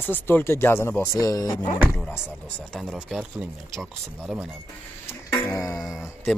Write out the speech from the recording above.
Siz только gazini bosib minib yuraverasizlar, do'stlar. Тонировка qilingan, chok qismlari mana.